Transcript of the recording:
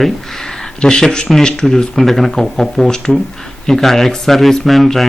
Receptionist చూసుకుంటే కనుక ఒక పోస్టు. ఇక ex service man.